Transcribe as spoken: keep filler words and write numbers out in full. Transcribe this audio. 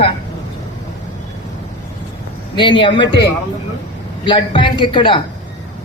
నేను ఎమ్మటే blood bank ఇక్కడ.